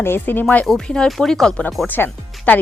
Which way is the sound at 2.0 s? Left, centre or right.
Left.